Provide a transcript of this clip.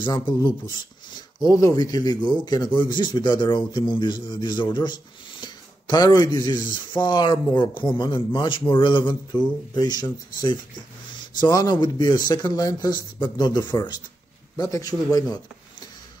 Example, lupus. Although vitiligo can coexist with other autoimmune disorders, thyroid disease is far more common and much more relevant to patient safety. So ANA would be a second-line test, but not the first. But actually, why not?